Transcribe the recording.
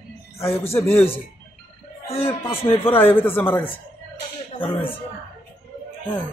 আইয়া কইছে মেয়ে হয়েছে। এই 5 মিনিট পরে আইয়া কইতেছে মারা গেছে। হ্যাঁ।